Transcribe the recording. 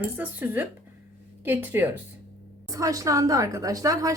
Süzüp getiriyoruz. Haşlandı arkadaşlar.